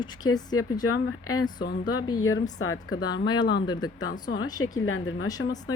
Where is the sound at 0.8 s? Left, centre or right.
Left.